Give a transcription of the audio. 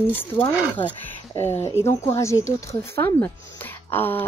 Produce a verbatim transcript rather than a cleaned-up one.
Histoire euh, et d'encourager d'autres femmes à.